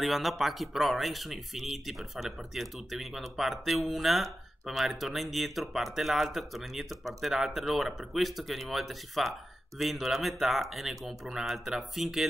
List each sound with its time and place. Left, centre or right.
0.0 s speech: centre